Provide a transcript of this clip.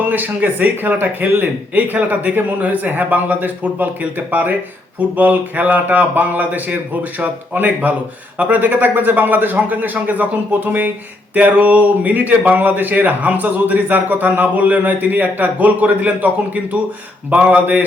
সঙ্গে সঙ্গে যেই খেলাটা খেললেন, এই খেলাটা দেখে মনে হয়েছে হ্যাঁ, বাংলাদেশ ফুটবল খেলতে পারে, ফুটবল খেলাটা বাংলাদেশের ভবিষ্যৎ অনেক ভালো। আপনারা দেখে থাকবেন যে বাংলাদেশ হংকংয়ের সঙ্গে যখন প্রথমেই 13 মিনিটে বাংলাদেশের হামজা চৌধুরী, যার কথা না বললে নয়, তিনি একটা গোল করে দিলেন, তখন কিন্তু বাংলাদেশ।